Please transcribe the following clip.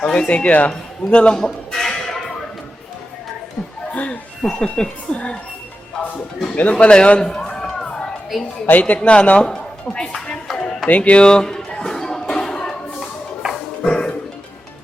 Okay, thank you ah. Huwag na lang po. Ganun pala yun. Thank you. High-tech na, no? Thank you.